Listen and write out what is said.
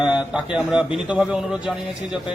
তাকে আমরা বিনীতভাবে অনুরোধ জানিয়েছি যাতে।